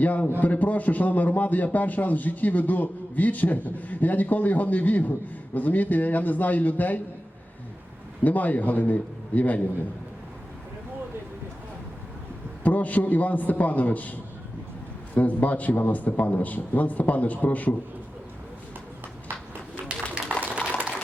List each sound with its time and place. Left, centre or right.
0.0 s a man's voice: left
8.2 s a man's voice: left
12.6 s a man's voice: left
20.3 s a sound: right